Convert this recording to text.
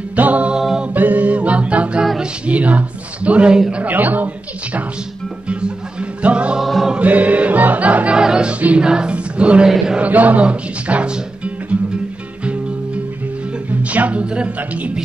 To była taka roślina, z której robiono kićkacze. To była taka roślina, z której robiono kićkacze. Siadł dreptak i